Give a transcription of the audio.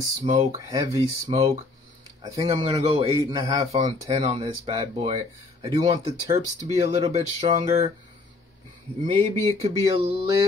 Smoke, heavy smoke. I think I'm gonna go 8.5 on 10 on this bad boy. I do want the terps to be a little bit stronger. Maybe it could be a little.